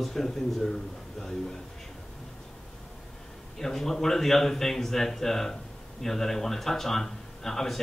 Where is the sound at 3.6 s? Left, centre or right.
Centre.